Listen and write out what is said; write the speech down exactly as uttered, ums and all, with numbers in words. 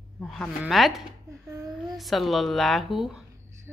Muhammad sallallahu.